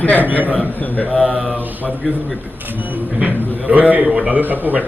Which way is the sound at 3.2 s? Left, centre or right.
Right.